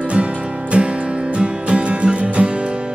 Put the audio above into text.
(no speech)